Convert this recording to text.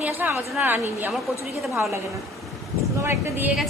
নিয়ে আসলাম, আমার জন্য আর আনিনি, আমার কচুরি খেতে ভালো লাগে না। শুধু আমার একটা দিয়ে গেছে।